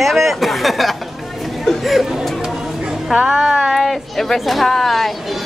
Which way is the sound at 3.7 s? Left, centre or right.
Centre.